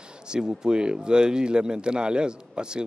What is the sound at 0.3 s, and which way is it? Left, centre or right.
Speech, centre.